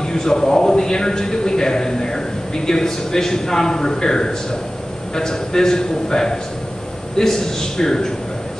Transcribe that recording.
Use up all of the energy that we have in there and give it sufficient time to repair itself. That's a physical fast. This is a spiritual fast.